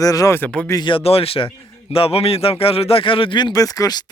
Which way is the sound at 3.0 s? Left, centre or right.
Left.